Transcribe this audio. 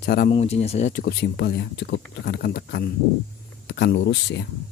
Cara menguncinya saja cukup simpel ya, cukup rekan-rekan tekan lurus ya.